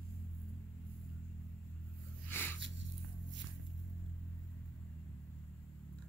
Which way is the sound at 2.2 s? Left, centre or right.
Left.